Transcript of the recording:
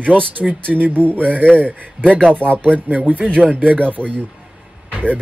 Just tweet Tinubu, beg her for appointment. We fit join beg her for you.